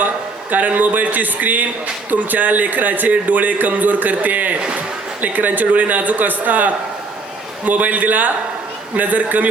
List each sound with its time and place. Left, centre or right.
0.5 s speech: right